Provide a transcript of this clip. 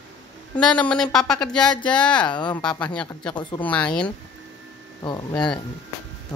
Udah nemenin papa kerja aja. Oh, papahnya kerja kok suruh main. Tuh, ya.